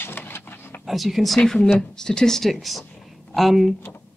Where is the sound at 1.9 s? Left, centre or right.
Centre.